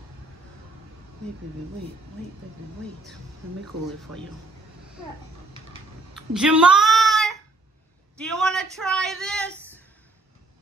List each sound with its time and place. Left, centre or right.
4.1 s a man's voice: right
6.1 s a sound: centre
8.2 s speech: centre